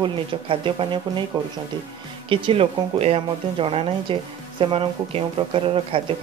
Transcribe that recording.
ଭୁଲ ନିଜ ଖାଦ୍ୟ ପାନୀୟକୁ ନେଇ କରୁଛନ୍ତି। କିଛି ଲୋକଙ୍କୁ ଏହା ମଧ୍ୟ ଜଣା ନାହିଁ ଯେ ସେମାନଙ୍କୁ କେଉଁ ପ୍ରକାରର ଖାଦ୍ୟ।